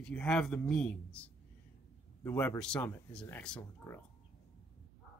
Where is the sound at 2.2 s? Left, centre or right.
Centre.